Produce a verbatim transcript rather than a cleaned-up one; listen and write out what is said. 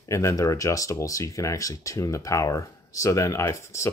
And then they're adjustable, so you can actually tune the power. So then I